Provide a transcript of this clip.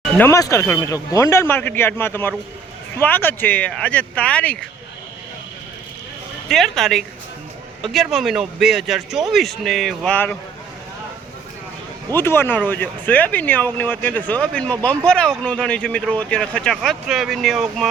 નમસ્કાર ખેડૂત મિત્રો, ગોંડલ માર્કેટ યાર્ડમાં તમારું સ્વાગત છે. આજે તારીખ 13 તારીખ, 11મો મહિનો 2024ને વાર બુધવારના રોજ સોયાબીનની આવકની વાત કરીએ તો સોયાબીનમાં બમ્પર આવક નોંધાણી છે મિત્રો. અત્યારે ખચાખચ સોયાબીનની આવકમાં.